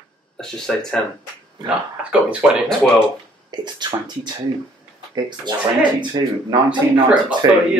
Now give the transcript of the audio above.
Let's just say 10. No, it's got to be 20. 12. It's 22. It's 22. 1992.